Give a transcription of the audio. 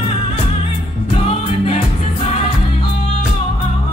Going back to Zion. Oh.